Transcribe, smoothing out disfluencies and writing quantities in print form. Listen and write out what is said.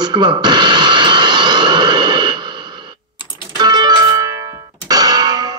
スクワ。